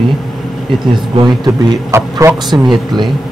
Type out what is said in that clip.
It is going to be approximately.